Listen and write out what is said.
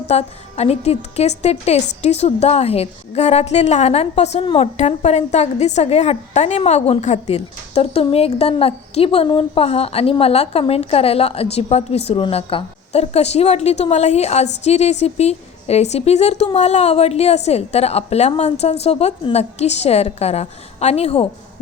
होतात आणि तितकेच ते टेस्टीसुद्धा आहेत. घरातले लहानांपासून मोठ्यांपर्यंत अगदी सगळे हट्टाने मागून खातील. तर तुम्ही एकदा नक्की बनवून पहा आणि मला कमेंट करायला अजिबात विसरू नका. तर कशी वाटली तुम्हाला ही आजची रेसिपी? रेसिपी जर तुम्हाला आवडली असेल तर आपल्या माणसांसोबत नक्कीच शेअर करा आणि हो.